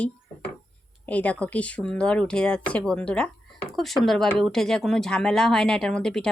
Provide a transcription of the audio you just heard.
এই দেখো কি সুন্দর উঠে যাচ্ছে বন্ধুরা, খুব সুন্দরভাবে উঠে যায়, কোনো ঝামেলা হয় না এটার মধ্যে পিঠা।